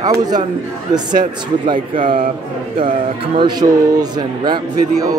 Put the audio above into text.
I was on the sets with like commercials and rap videos.